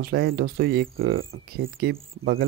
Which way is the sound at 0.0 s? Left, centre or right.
Right.